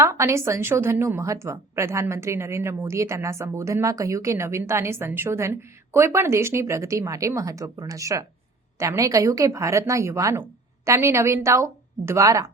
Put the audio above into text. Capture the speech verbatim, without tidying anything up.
અને સંશોધનનું મહત્વ. પ્રધાનમંત્રી નરેન્દ્ર મોદીએ તેમના સંબોધનમાં કહ્યું કે નવીનતા અને સંશોધન કોઈપણ દેશની પ્રગતિ માટે મહત્વપૂર્ણ છે. તેમણે કહ્યું કે ભારતના યુવાનો તેમની નવીનતાઓ દ્વારા.